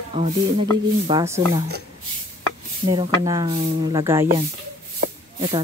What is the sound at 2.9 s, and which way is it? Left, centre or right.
Speech, centre.